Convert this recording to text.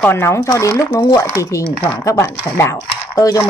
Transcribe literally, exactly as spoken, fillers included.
Còn nóng cho đến lúc nó nguội thì thỉnh thoảng các bạn phải đảo tơi cho mình.